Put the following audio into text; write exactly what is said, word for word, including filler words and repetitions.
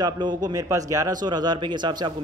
आप लोगों को मेरे पास ग्यारह सौ और हज़ार रुपये के हिसाब से आपको।